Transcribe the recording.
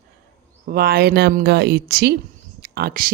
వాయనంగా ఇచ్చి.